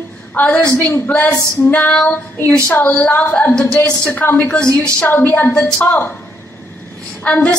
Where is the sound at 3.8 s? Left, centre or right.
Left.